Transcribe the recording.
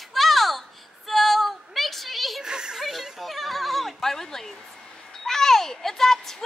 12. So make sure you eat before you go. Whitewood Lanes. Hey, it's at